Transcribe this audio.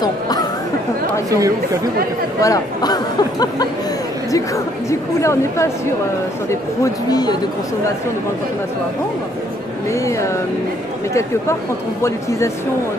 Par exemple. Au café pour le café. Voilà. Du coup, là, on n'est pas sur des produits de consommation, de grande consommation à vendre, mais quelque part, quand on voit l'utilisation.